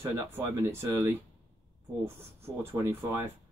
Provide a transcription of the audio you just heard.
Turned up 5 minutes early, 4:25.